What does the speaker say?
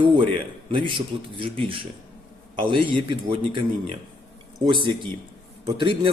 Теорія, навіщо платити ж більше? Але є підводні каміння. Ось які. Потрібна.